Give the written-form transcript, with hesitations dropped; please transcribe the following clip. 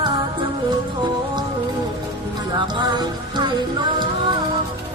จมูกทอง อย่าไปให้น้อง